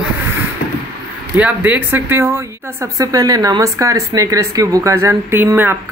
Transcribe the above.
ये आप देख सकते हो। ये सबसे पहले नमस्कार, snake rescue Bokajan team में आपका।